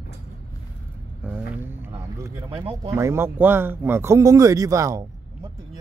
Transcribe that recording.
Đấy. Làm đôi khi nó máy móc quá. Máy móc quá mà không có người đi vào. Mất tự nhiên.